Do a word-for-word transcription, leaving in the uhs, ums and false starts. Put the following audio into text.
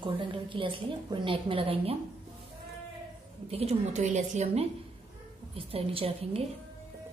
Golden colour की less ली है, पूरे नेक में लगाएंगे हम। देखिए जो मोती वाली लेस ली हमने, इस तरह नीचे रखेंगे।